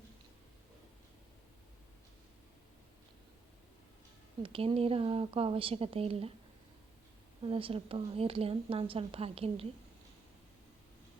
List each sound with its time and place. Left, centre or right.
4.4 s speech: right
7.4 s speech: right